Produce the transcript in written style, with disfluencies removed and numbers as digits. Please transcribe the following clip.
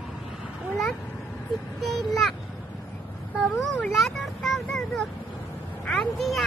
ಹುಳ ಸಿಗ್ತೇ ಇಲ್ಲ ಬಾಬು. ಹುಳ ತೋರ್ತಾ. ಆಂಜನೇಯ.